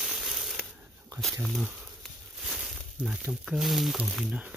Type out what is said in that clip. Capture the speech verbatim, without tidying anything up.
Có cho nó mà trong cơn còn thì nó.